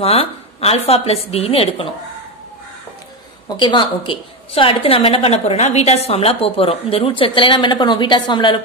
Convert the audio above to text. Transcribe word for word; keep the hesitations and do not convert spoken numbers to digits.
Alpha plus டின்னு எடுக்கணும். ஓகேவா? Okay. So அடுத்து நம்ம என்ன பண்ண போறோம்னா வீட்டாஸ் ஃபார்முலா போக போறோம். இந்த ரூட்ஸ் எடுத்துல நம்ம என்ன பண்ணுவோம்? வீட்டாஸ் ஃபார்முலா.